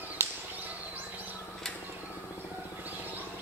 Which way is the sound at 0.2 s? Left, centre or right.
Right.